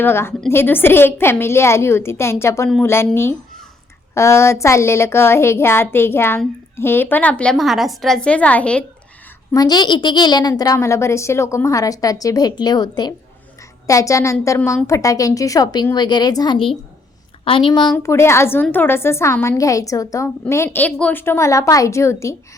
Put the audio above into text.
बघा, हे दुसरी एक फॅमिली आली होती, त्यांच्या पण मुलांनी चाललेलं का हे घ्या ते घ्या. हे पण आपल्या महाराष्ट्राचेच आहेत. म्हणजे इथे गेल्यानंतर आम्हाला बरेचसे लोक महाराष्ट्राचे भेटले होते. त्याच्यानंतर मग फटाक्यांची शॉपिंग वगैरे झाली आणि मग पुढे अजून थोडंसं सामान घ्यायचं होतं. मेन एक गोष्ट मला पाहिजे होती.